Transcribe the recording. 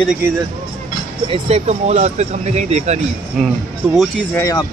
ये देखिए इधर, तो इस टाइप का मॉल आज तक हमने कहीं देखा नहीं है, तो वो चीज़ है यहाँ।